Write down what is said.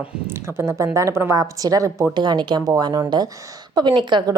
അപ്പോൾ ഇന്നിപ്പോൾ എന്താണ് ഇപ്പോൾ വാപ്പച്ചിയുടെ റിപ്പോർട്ട് കാണിക്കാൻ പോകാനുണ്ട്. അപ്പോൾ പിന്നെ ഇക്കാക്ക്.